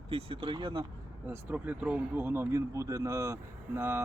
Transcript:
Citroєна з 3-літровим двигуном, він буде на